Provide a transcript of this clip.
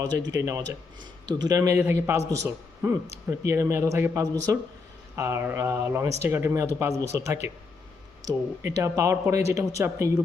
যায়, দুটাই নেওয়া যায়। তো দুটার মেয়াদে থাকে 5 বছর। আপনার পিআরের মেয়াদও থাকে 5 বছর, আর লং স্টে কার্ডের মেয়াদও 5 বছর থাকে। তো এটা পাওয়ার পরে যেটা হচ্ছে, আপনি ইউরোপ।